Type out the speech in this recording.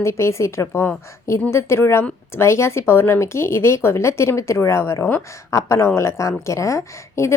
பேசிகிட்டு இருப்போம். இந்த திருவிழா வைகாசி பௌர்ணமிக்கு இதே கோவிலில் திரும்பி திருவிழா வரும். அப்போ நான் உங்களை காமிக்கிறேன். இது.